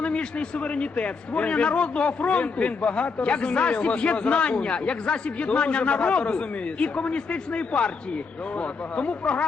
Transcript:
Економічний суверенітет, створення Народного фронту він багато як розуміє засіб єднання, як засіб єднання Дуже багато розуміється. народу і комуністичної партії. От. Дуже багато. Тому програма.